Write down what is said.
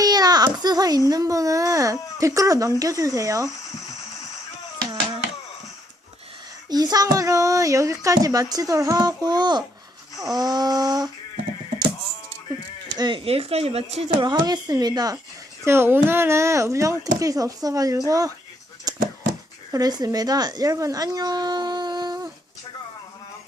악세사리 있는 분은 댓글로 남겨주세요. 자, 이상으로 여기까지 마치도록 하고, 네, 여기까지 마치도록 하겠습니다. 제가 오늘은 우정 티켓이 없어가지고 그랬습니다. 여러분 안녕.